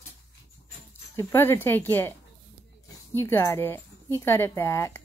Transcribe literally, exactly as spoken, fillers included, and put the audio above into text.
Your brother take it. You got it. You got it back.